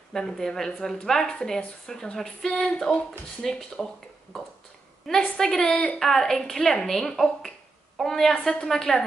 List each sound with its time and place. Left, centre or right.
0.1 s a woman's voice: centre
5.9 s speech: centre